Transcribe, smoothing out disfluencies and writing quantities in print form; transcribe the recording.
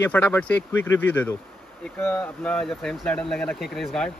ये फटाफट से एक क्विक रिव्यू दे दो। एक अपना जो फ्रेम स्लाइडर लगा रखे, एक रेस गार्ड।